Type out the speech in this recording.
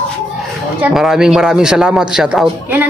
Maraming maraming salamat. Shout out. Yan.